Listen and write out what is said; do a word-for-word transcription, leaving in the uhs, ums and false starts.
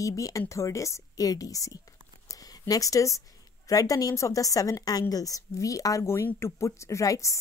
B and third is A D C. Next is write the names of the seven angles. We are going to put write.